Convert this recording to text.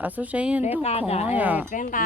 Xub seb yeej ntug khoom yom.